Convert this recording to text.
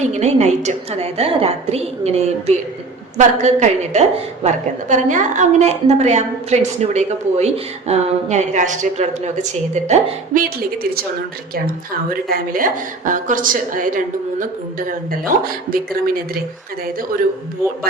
ഇങ്ങനെ നൈറ്റ്, അതായത് രാത്രി ഇങ്ങനെ വർക്ക് കഴിഞ്ഞിട്ട്, വർക്ക് എന്ന് പറഞ്ഞാൽ അങ്ങനെ എന്താ പറയുക, ഫ്രണ്ട്സിന്റെ കൂടെയൊക്കെ പോയി ഇങ്ങനെ രാഷ്ട്രീയ പ്രവർത്തനമൊക്കെ ചെയ്തിട്ട് വീട്ടിലേക്ക് തിരിച്ചു വന്നുകൊണ്ടിരിക്കുകയാണ്. ആ ഒരു ടൈമിൽ കുറച്ച്, അതായത് 2-3 ഗുണ്ടകളുണ്ടല്ലോ വിക്രമിനെതിരെ, അതായത് ഒരു